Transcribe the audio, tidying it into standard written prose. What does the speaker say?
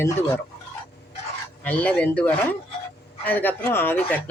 வெந்து வரும், நல்லா வெந்து வரும். அதுக்கப்புறம் ஆவி கட்டின.